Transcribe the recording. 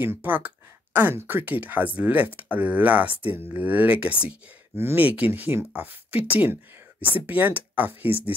Impact on cricket has left a lasting legacy, making him a fitting recipient of his